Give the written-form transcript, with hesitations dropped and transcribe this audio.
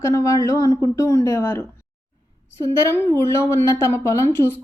పక్కన వాళ్ళు అనుకుంటూ ఉండేవారు. సుందరం ఊళ్ళో ఉన్న తమ పొలం.